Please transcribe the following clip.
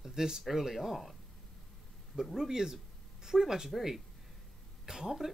this early on. But Ruby is pretty much a very competent